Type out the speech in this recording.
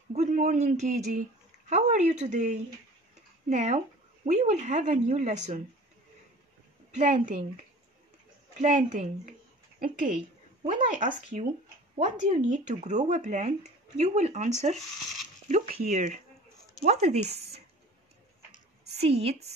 Good morning, KG. How are you today? Now we will have a new lesson. Planting. Planting. Okay, when I ask you what do you need to grow a plant, you will answer, look here. What is this? Seeds.